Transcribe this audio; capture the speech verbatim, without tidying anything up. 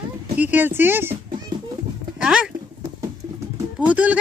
কি খেলছিস? হ্যাঁ, পুতুল।